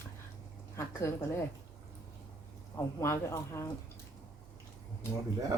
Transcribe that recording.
หักเครื่องไปเลย เอาหัวหรือเอาหาง หัวไปแล้ว